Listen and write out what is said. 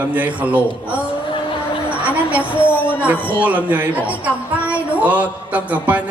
ลำไยขะโหลก เออ อันนั้นแมคโครเนาะ แมคโครลำไยบ่ แล้วตี้ก๋ำป้ายลูก เออ ตางก๋ำป้ายน